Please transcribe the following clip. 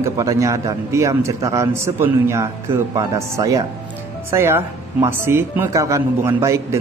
Kepadanya dan dia menceritakan sepenuhnya kepada saya. Saya masih mengekalkan hubungan baik.